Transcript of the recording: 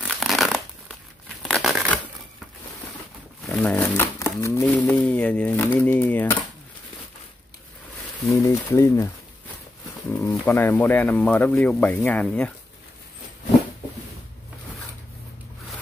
Con này là mini clean. Con này model là MW 7000 nhé.